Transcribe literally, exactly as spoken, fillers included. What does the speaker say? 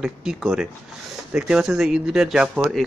কি করে। দেখতে পাচ্ছেন যে ইঞ্জিনিয়ার জাফর।